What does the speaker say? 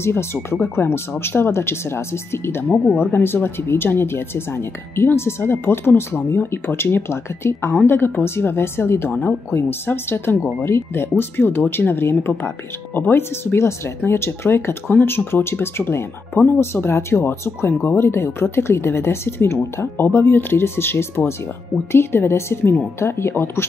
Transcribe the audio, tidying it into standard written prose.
Poziva supruga koja mu saopštava da će se razvesti i da mogu organizovati viđanje djece za njega. Ivan se sada potpuno slomio i počinje plakati, a onda ga poziva veseli Donal koji mu sav sretan govori da je uspio doći na vrijeme po papir. Obojica su bila sretna jer će projekat konačno proći bez problema. Ponovo se obratio ocu kojem govori da je u proteklih 90 minuta obavio 36 poziva. U tih 90 minuta je otpušten